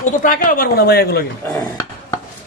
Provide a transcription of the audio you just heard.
ও তো টাকাও পারবো না ভাই এগুলোকে।